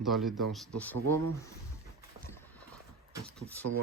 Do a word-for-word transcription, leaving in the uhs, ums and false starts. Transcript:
Далі йдемо до салону. Ось тут салон.